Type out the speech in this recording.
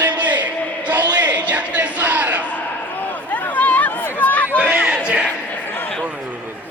Ми? Коли, як не зараз? Третє.